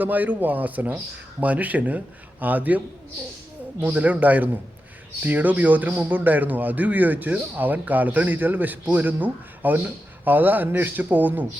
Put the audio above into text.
വാസന മനുഷ്യന് ആദ്യം മുതലേ ഉണ്ടായിരുന്നു. തീയുടെ ഉപയോഗത്തിന് മുമ്പ് ഉണ്ടായിരുന്നു. അത് ഉപയോഗിച്ച് അവൻ കാലത്തെണീറ്റാൽ വിശപ്പ് വരുന്നു, അവൻ അത് അന്വേഷിച്ച് പോകുന്നു.